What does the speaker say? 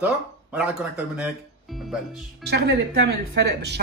ما رح لكم أكثر من هيك، نبلش. الشغلة اللي بتعمل الفرق بالشعر.